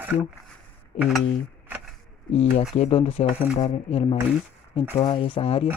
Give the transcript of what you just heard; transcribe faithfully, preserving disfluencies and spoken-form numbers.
Eh, y aquí es donde se va a sembrar el maíz en toda esa área.